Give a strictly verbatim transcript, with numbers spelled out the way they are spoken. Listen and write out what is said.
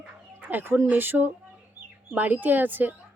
এখন মেশো বাড়িতে আছে।